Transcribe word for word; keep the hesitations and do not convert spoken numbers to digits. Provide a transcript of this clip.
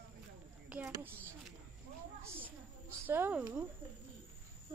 Guys. So.